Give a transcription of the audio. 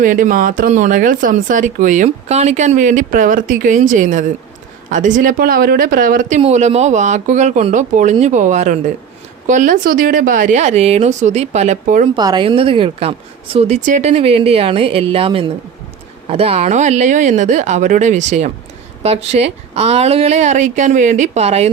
വേണ്ടി മാത്രം നുണകൾ സംസാരിക്കുകയും കാണിക്കാൻ വേണ്ടി പ്രവർത്തിക്കുകയും ചെയ്യുന്നത്. അത് ചിലപ്പോൾ അവരുടെ പ്രവൃത്തി മൂലമോ വാക്കുകൾ കൊണ്ടോ പൊളിഞ്ഞു പോവാറുണ്ട്. കൊല്ലം സുധിയുടെ ഭാര്യ രേണു സുധി പലപ്പോഴും പറയുന്നത് കേൾക്കാം, സുധിച്ചേട്ടന് വേണ്ടിയാണ് എല്ലാമെന്ന്. അതാണോ അല്ലയോ എന്നത് അവരുടെ വിഷയം. പക്ഷേ ആളുകളെ അറിയിക്കാൻ വേണ്ടി പറയുന്ന.